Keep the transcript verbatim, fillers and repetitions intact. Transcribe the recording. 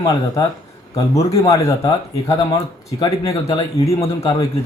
मारले जातात, कलबुर्गी मारले जातात. एखादा माणूस टीका टिप्पणी करतो, त्याला ईडीमधून कारवाई केली.